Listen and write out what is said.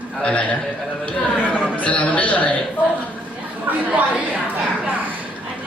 อะไรนะ สลามันเดอร์อะไร